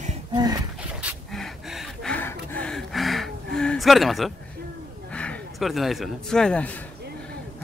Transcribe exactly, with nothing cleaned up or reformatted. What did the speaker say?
疲れてます？疲れてないですよね。疲れてないです。